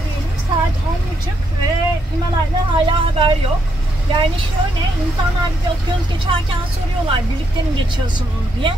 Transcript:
Saat 10.30 ve Himalaya'da hala haber yok. Yani şöyle, insanlar bize okyanus geçerken soruyorlar birlikte mi geçiyorsunuz diye.